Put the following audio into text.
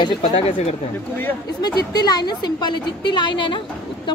कैसे पता कैसे करते हैं? इसमें जितनी लाइन है सिंपल है, जितनी लाइन है ना उतना।